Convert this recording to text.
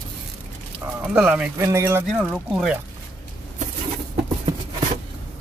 හොඳ ළමෙක් වෙන්න කියලා තියෙන ලොකු රයක්.